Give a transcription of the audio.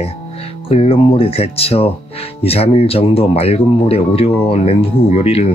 끓는 물에 데쳐 2, 3일 정도 맑은 물에 우려낸 후 요리를.